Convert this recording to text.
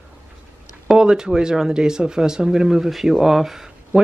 All the toys are on the day sofa, so I'm going to move a few off.